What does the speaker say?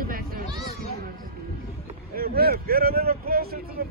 Hey, ref, get a little closer to the